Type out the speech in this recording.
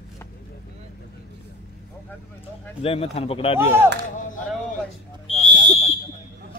जय मैं थान पकड़ा दियो।